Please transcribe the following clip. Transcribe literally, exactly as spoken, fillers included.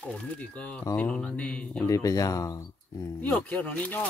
Ồ, đi bây giờ. Ừ.